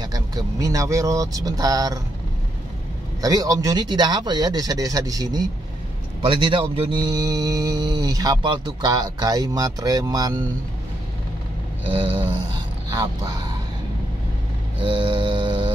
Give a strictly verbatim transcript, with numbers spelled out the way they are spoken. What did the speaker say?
Akan ke Minawerot sebentar. Tapi Om Joni tidak hafal ya desa-desa di sini. Paling tidak Om Joni hafal tuh Ka Kaimat, Reman, eh, apa, eh,